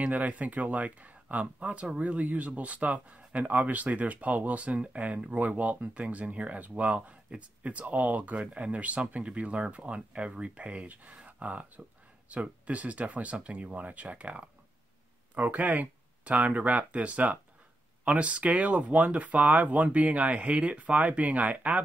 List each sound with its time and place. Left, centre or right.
0.0 s speech: right